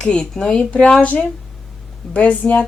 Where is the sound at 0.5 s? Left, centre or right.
Left.